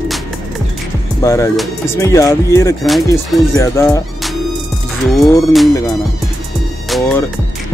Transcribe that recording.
बाहर आ जाए। इसमें याद ये रखना है कि इसको ज़्यादा ज़ोर नहीं लगाना और।